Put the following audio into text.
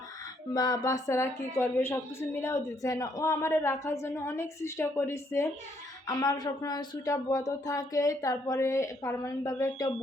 বা বাচ্চারা কী করবে, সব কিছু মিলাও দিতে চায় না। ও আমারে রাখার জন্য অনেক চেষ্টা করেছে। আমার সবসময় সুটা বোয়া তো থাকে, তারপরে পার্মানেন্টভাবে একটা।